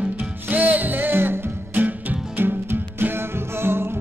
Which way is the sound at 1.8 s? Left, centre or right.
Right.